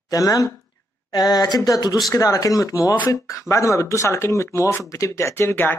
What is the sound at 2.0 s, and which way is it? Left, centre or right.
Speech, left.